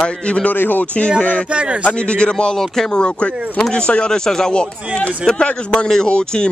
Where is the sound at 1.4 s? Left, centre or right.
Right.